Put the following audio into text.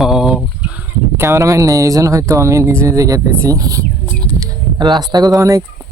ও cameraman নেই, এই জন্য হয়তো আমি নিজে নিজে গেতেছি। রাস্তাগুলো অনেক।